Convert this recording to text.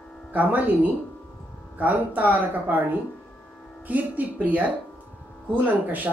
Kamalini, Kantarakapani, Keerthipriya, Kulankasha.